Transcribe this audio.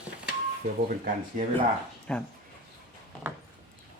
เพื่อบ่เป็นการเสียเวลา ครับ